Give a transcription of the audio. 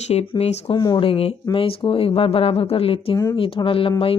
Shape में इसको मोड़ेंगे। मैं इसको एक बार बराबर कर लेती हूँ, ये थोड़ा लंबाई।